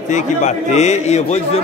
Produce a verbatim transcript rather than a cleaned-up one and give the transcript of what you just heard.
Tem que bater e eu vou dizer.